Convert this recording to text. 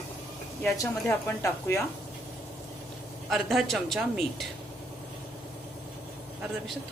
याच्यामध्ये आपण टाकूया अर्धा चमचा मीठ, अर्धापेक्षा.